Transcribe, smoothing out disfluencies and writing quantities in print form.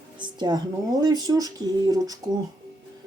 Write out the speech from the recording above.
Стягнули всю шкірочку.